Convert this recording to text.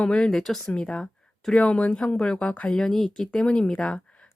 내쫓습니다. 두려움은 형벌과 관련이 있기 때문입니다.